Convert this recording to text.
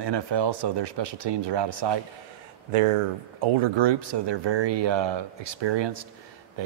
NFL, so their special teams are out of sight. They're older group, so they're very experienced.